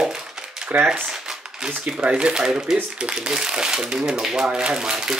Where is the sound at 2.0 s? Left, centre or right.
Right.